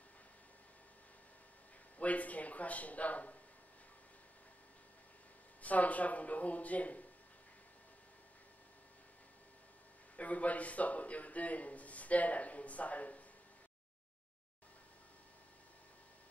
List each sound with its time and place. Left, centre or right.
2.0 s a sound: left
5.6 s speech: left
10.1 s a man's voice: left